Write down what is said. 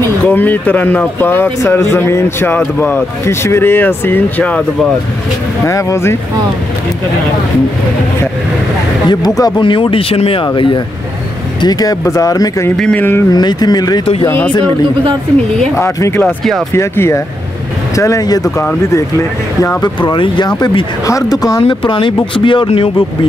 कौमी तराना पाक सर ज़मीन शादबाद, किश्वर हसीन शादबाद है फौजी। ये बुक अब न्यू एडिशन में आ गई है, ठीक है। बाज़ार में कहीं भी मिल नहीं थी मिल रही तो यहाँ से मिली, बाज़ार से मिली है। 8वीं क्लास की आफिया की है। चलें ये दुकान भी देख लें, यहाँ पे पुरानी, यहाँ पे भी हर दुकान में पुरानी बुक्स भी है और न्यू बुक भी।